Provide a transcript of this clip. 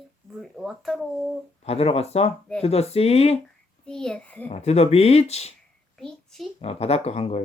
물 water로. 바다로 갔어? 네. To the sea? Yes. To the beach? Beach. 바닷가 간 거예요.